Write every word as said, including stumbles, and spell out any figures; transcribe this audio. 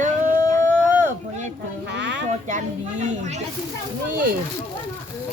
เด้อพ่อใหญ่ถึงพ่อจันดี นี่